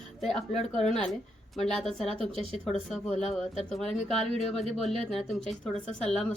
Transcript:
ते अपलोड करून आले. म्हटलं आता चला तुमच्याशी थोडंसं बोलावं. तर तुम्हाला मी काल व्हिडिओमध्ये बोलले होते ना, तुमच्याशी थोडंसं सल्ला.